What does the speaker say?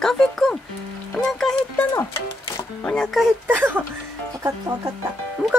カフェくん、お腹減ったの。お腹減ったの。わかったわかった。モカ。